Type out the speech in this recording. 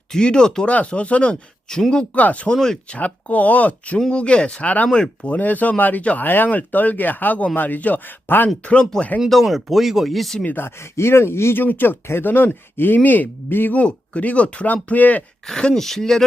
뒤로 돌아서서는 중국과 손을 잡고 중국의 사람을 보내서 말이죠. 아양을 떨게 하고 말이죠. 반 트럼프 행동을 보이고 있습니다. 이런 이중적 태도는 이미 미국 그리고 트럼프의 큰 신뢰를